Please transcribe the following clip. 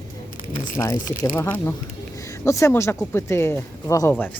Не знаю, скільки вага, ну це можна купити вагове.